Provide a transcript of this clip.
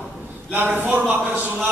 La reforma personal.